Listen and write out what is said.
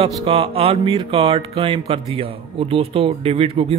का आलमी रिकॉर्ड कायम कर दिया। और दोस्तों, डेविड गोगिन्स।